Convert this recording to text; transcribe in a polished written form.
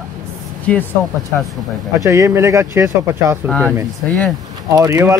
650 रुपए का। अच्छा, ये मिलेगा 650 रुपए में। सही है। और ये वाला?